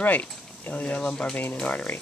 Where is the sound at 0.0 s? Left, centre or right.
Left; by 1.9 s centre.